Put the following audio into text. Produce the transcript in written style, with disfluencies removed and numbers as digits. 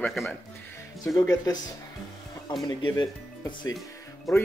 Recommend. So go get this. I'm gonna give it, let's see. What do